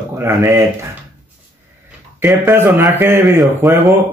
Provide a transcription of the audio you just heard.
La neta. ¿Qué personaje de videojuego